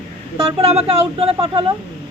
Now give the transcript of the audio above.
তারপর আমাকে আউটডোরে পাঠালো।